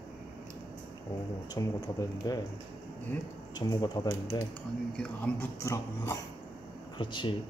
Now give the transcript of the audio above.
오, 전문가 다 되는데. 네? 전문가 다 되는데. 아니, 이게 안 붙더라고요. 그렇지.